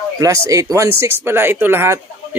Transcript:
Plus 8, 1.6 pala ito lahat.